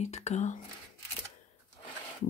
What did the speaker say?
Nitka.